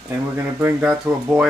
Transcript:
And we're going to bring that to a boil.